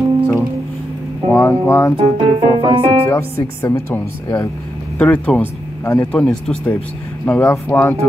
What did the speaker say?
So 1, 1, 2, 3, 4, 5, 6. We have 6 semitones, yeah, 3 tones, and a tone is 2 steps. Now we have 1, 2,